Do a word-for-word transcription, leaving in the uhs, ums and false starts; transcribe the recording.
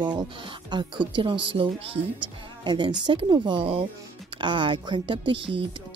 All, I cooked it on slow heat, and then second of all, I cranked up the heat.